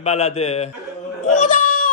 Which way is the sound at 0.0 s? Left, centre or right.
Left.